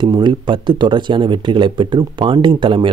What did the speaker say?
3இல் 10 தொடர்ச்சியான வெற்றிகளை பெற்று பாண்டிங் தலைமையில்.